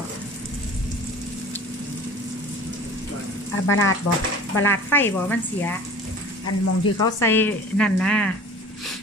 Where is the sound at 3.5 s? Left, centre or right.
Left.